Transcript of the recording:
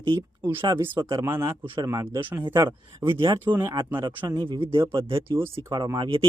ઉષા વિશ્વકર્માના કુશળ માર્ગદર્શન હેઠળ વિદ્યાર્થીઓને આત્મરક્ષણની વિવિધ પદ્ધતિઓ શીખવાડવામાં આવી હતી.